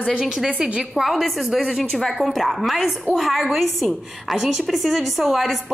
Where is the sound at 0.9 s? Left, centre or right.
Centre.